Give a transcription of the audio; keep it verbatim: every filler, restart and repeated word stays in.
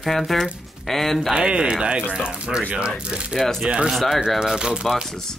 Panther, and Diagram. Hey, Diagram. There we go. Yeah, it's the yeah. first diagram out of both boxes.